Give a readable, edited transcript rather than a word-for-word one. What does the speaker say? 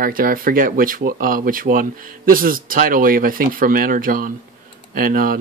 Character. I forget which one. This is Tidalwave, I think, from Energon, and